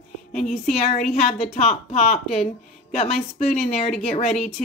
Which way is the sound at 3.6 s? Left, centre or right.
Left.